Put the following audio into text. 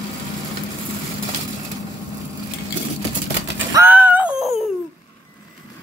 Oh!